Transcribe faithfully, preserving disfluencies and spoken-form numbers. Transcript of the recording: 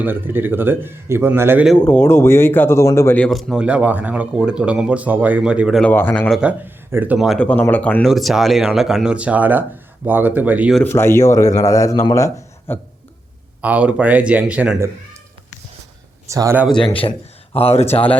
നിർത്തിയിട്ടിരിക്കുന്നത്. ഇപ്പം നിലവിൽ റോഡ് ഉപയോഗിക്കാത്തത് കൊണ്ട് വലിയ പ്രശ്നമില്ല. വാഹനങ്ങളൊക്കെ ഓടി തുടങ്ങുമ്പോൾ സ്വാഭാവികമായിട്ട് ഇവിടെയുള്ള വാഹനങ്ങളൊക്കെ എടുത്ത് മാറ്റും. ഇപ്പോൾ നമ്മൾ കണ്ണൂർ ചാലയിലാണുള്ളത്. കണ്ണൂർ ചാല ഭാഗത്ത് വലിയൊരു ഫ്ലൈ ഓവർ വരുന്നുണ്ട്. അതായത് നമ്മൾ ആ ഒരു പഴയ ജംഗ്ഷനുണ്ട്, ചാല ജംഗ്ഷൻ. ആ ഒരു ചാല.